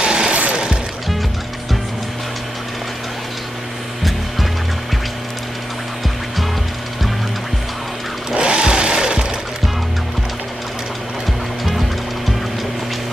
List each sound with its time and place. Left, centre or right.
0.0 s a sound: right
0.5 s music: centre
8.3 s sewing machine: right